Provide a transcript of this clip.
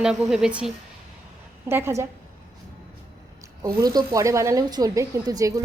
বানাবো ভেবেছি, দেখা যাক। ওগুলো তো পরে বানালেও চলবে, কিন্তু যেগুলো।